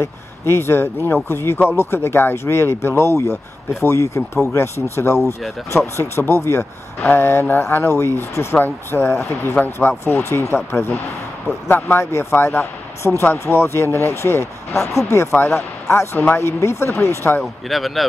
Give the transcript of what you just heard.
These are, you know, because you've got to look at the guys really below you before you can progress into those top six above you. And I know he's just ranked, I think he's ranked about 14th at present, but that might be a fight that sometime towards the end of next year, that could be a fight that actually might even be for the British title. You never know.